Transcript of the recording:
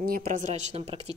Непрозрачном практически.